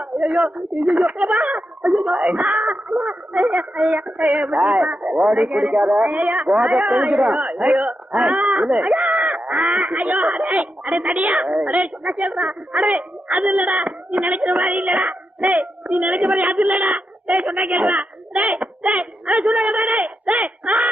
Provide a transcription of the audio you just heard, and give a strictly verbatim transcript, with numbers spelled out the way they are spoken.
ஐயோ ஐயோ ஐயோ ஐயோ ஐயோ ஐயோ. ஓடி குடிக்காத, போதை தெளிஞ்சிடும். ஐயோ ஐயோ, அடே அடே தடியா, அடே சொன்னா கேளுடா. அடே அது இல்லடா, நீ நினைக்கிற மாதிரி இல்லடா. டேய், நீ நினைக்கிற மாதிரி அது இல்லடா. டேய் சொன்னா கேளுடா. டேய் டேய், அடே சொன்னா கேளுடா. டேய் டேய்.